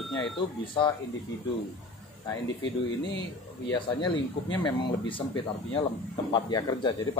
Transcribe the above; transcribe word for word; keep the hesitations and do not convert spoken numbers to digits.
Itu bisa individu. Nah, individu ini biasanya lingkupnya memang lebih sempit, artinya tempat dia kerja. Jadi